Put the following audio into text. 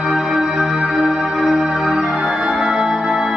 (no speech)